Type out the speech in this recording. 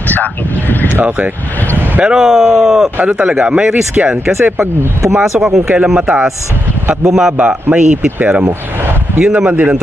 Sa akin. Okay. Pero ano talaga, may risk yan. Kasi pag pumasok ka kung kailan mataas at bumaba, may ipit pera mo. Yun naman din ang